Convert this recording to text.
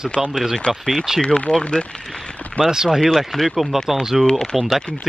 Het andere is een cafeetje geworden. Maar dat is wel heel erg leuk om dat dan zo op ontdekking te